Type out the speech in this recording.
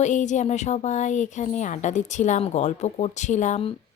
এই যে আমরা সবাই এখানে আড্ডা দিচ্ছিলাম, গল্প করছিলাম।